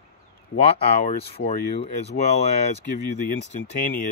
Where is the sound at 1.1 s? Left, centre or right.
Left.